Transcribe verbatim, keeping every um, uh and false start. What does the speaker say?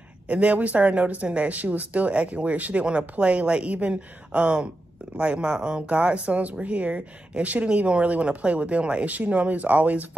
And then we started noticing that she was still acting weird. She didn't want to play. Like even um, like my um godsons were here, and she didn't even really want to play with them. Like, and she normally is always